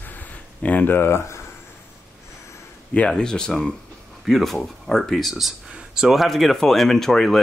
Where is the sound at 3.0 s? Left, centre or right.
Centre.